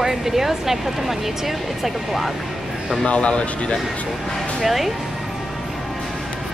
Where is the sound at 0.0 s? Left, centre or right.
Centre.